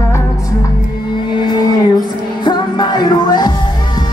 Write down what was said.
Dreams. I'm wide awake.